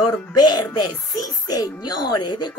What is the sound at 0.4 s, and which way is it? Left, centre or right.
Speech, left.